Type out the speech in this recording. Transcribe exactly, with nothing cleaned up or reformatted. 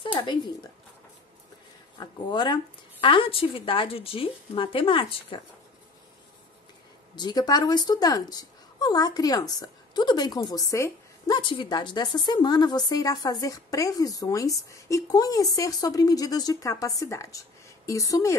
Será bem-vinda. Agora, a atividade de matemática. Diga para o estudante: Olá, criança, tudo bem com você? Na atividade dessa semana, você irá fazer previsões e conhecer sobre medidas de capacidade. Isso mesmo.